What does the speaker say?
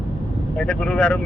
అయితే గురువు గారు.